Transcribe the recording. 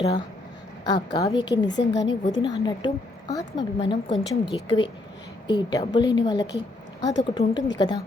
రా, ఆ కావ్యకి నిజంగానే వదిన అన్నట్టు ఆత్మాభిమానం కొంచెం ఎక్కువే. ఈ డబ్బు లేని వాళ్ళకి అదొకటి ఉంటుంది కదా.